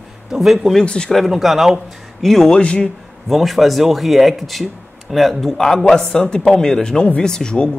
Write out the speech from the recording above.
Então vem comigo, se inscreve no canal e hoje vamos fazer o react, né, do Água Santa e Palmeiras. Não vi esse jogo.